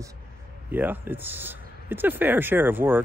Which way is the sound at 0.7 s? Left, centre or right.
Centre.